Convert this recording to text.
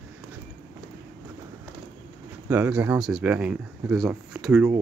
No, it looks like houses, but it ain't. There's like two doors.